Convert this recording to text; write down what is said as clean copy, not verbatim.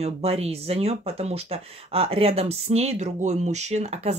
Борись за нее, потому что рядом с ней другой мужчина оказался.